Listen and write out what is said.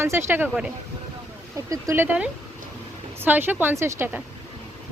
50 টাকা করে। একটু তুলে ধরেন, 650 টাকা।